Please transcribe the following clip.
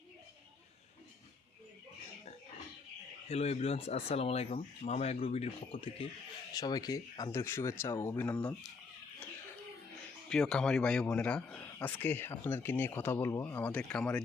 Hello everyone's, আসসালামু আলাইকুম। মামা অ্যাগ্রোবিডির পক্ষ থেকে সবাইকে আন্তরিক শুভেচ্ছা ও অভিনন্দন। প্রিয় খামারি ভাই ও বোনেরা, আজকে আপনাদেরকে নিয়ে কথা বলবো আমাদের খামারের।